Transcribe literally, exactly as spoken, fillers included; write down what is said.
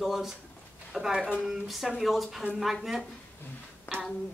Dollars, about um, seventy dollars per magnet, and.